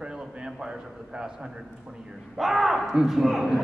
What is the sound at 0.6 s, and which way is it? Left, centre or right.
Speech, centre.